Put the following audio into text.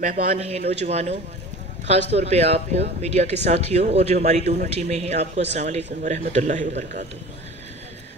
मेहमान हैं, नौजवानों, ख़ास तौर पे आपको, मीडिया के साथियों और जो हमारी दोनों टीमें हैं, आपको अस्सलाम वालेकुम वरहमतुल्लाहि वबरकातुहू।